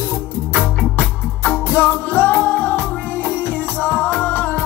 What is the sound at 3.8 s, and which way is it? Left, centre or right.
Music, left.